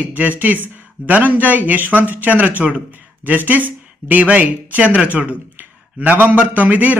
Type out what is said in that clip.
Justice Dhananjay Yashwant Chandrachud. Justice DY Chandrachud. November 9,